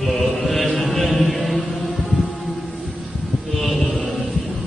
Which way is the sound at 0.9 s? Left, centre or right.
Centre.